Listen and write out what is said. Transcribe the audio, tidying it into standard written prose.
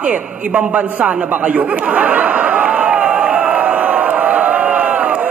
Bakit? Ibang bansa na ba kayo?